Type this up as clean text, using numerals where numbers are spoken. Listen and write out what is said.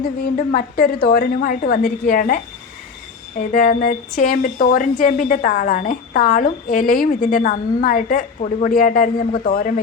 ഇത് വീണ്ടും മറ്റൊരു തോരനുമായിട്ട് വന്നിരിക്കുകയാണ്. ഇത് ചേമ്പ്, തോരൻ ചേമ്പിന്റെ താളാണ്. താളും ഇലയും ഇതിന്റെ നന്നായിട്ട് പൊടി പൊടിയായിട്ട് അരിഞ്ഞ് നമുക്ക് തോരൻ.